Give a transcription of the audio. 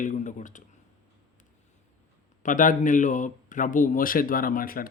కలిగి ఉండకూడదు. పదాజ్ఞల్లో ప్రభు మోషే ద్వారా మాట్లాడుతూ.